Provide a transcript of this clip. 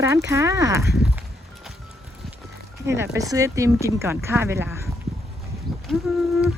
ร้านค้า นี่แหละไปซื้อไอติมกินก่อนค่าเวลา